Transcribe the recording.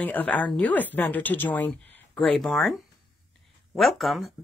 Of our newest vendor to join Graybarn. Welcome,